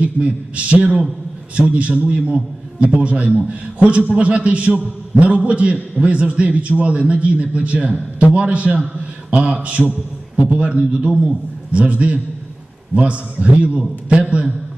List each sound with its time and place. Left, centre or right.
0.0 s a man's voice: right